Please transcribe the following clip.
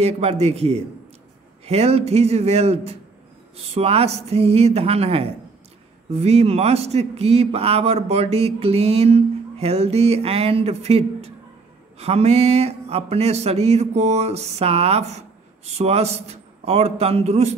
एक बार देखिए। Health is wealth, स्वास्थ्य ही धन है। We must keep our body clean, healthy and fit. हमें अपने शरीर को साफ, स्वस्थ और तंदुरुस्त।